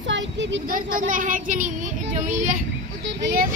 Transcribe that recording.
Side पे भी उधर तो नहर जमी है। उधर।